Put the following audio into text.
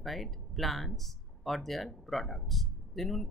Plants or their products.